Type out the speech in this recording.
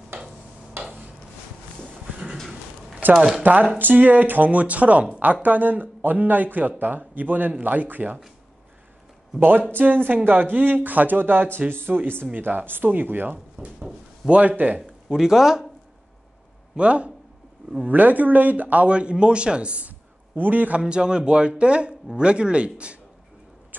자, dodge의 경우처럼 아까는 unlike였다. 이번엔 like야. 멋진 생각이 가져다 질 수 있습니다. 수동이고요. 뭐 할 때? 우리가 뭐야? Regulate our emotions. 우리 감정을 뭐 할 때? Regulate.